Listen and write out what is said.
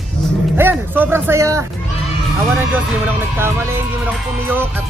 Ayan, sobrang saya. Awa ng Diyos, hindi mo na ako nagkamali, hindi mo na ako pumiyok at